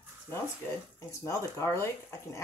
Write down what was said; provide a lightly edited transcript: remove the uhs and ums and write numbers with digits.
Smells good. I can smell the garlic. I can